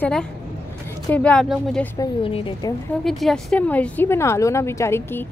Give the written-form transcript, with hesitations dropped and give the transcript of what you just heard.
तरह फिर भी आप लोग मुझे इस पर व्यू नहीं देते, क्योंकि जैसे मर्जी बना लो ना बेचारी की।